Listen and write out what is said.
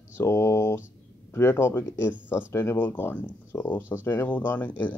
So today's topic is sustainable gardening. So sustainable gardening is